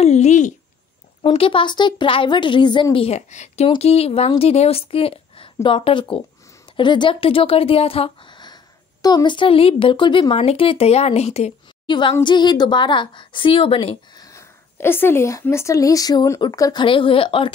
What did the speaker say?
ली, उनके पास तो एक प्राइवेट रीज़न भी है, क्योंकि वांगजी ने उसके डॉटर को रिजेक्ट जो कर दिया था। तो मिस्टर ली बिल्कुल भी मानने के लिए तैयार नहीं थे कि वांगजी ही दोबारा सीईओ बने। इसलिए मिस्टर ली शिउन उठकर खड़े हुए और।